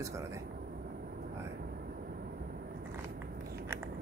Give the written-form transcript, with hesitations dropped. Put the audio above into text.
ですからね。はい。